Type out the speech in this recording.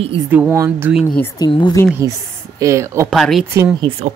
Is the one doing his thing, moving his, operating his.